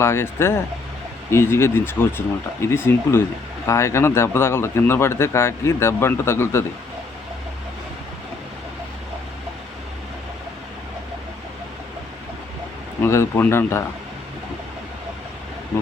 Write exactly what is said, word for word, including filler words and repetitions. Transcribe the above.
లాగేస్తే ఈజీగా దించుకోవచ్చు అనమాట. ఇది సింపుల్. ఇది కాయ కన్నా దెబ్బ తగలదు, కింద పడితే కాయకి దెబ్బ అంటూ తగులుతుంది. అది పండు అంట.